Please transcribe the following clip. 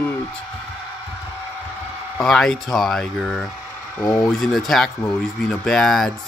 iTiger. Oh, he's in attack mode. He's being a bad